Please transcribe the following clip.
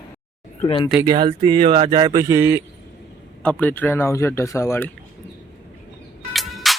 Train થઈ ગઈ હાલતી. હવે આ જાય પછી આપણી ટ્રેન આવશે ઢસાવાળી.